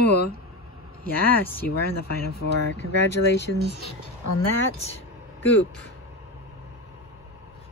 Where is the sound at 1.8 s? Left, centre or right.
Left.